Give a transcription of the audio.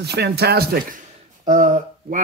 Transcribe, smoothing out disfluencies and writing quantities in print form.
It's fantastic. Wow.